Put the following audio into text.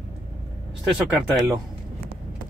Stesso cartello.